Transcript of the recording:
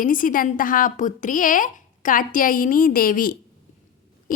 ಜನಿಸಿದಂತಹ ಪುತ್ರಿಯೇ Katyayini Devi.